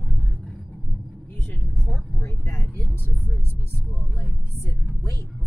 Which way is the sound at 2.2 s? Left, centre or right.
Left.